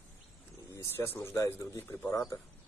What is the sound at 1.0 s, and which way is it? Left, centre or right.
Speech, left.